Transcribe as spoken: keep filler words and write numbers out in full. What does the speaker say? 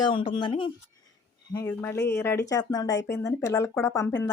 ఉంటుందని ఇది మళ్ళీ రెడీ చేస్తున్నామండి, అయిపోయిందని పిల్లలకు కూడా పంపిందాం.